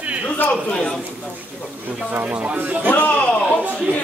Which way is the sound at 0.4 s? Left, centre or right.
Left.